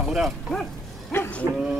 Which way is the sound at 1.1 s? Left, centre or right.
Left.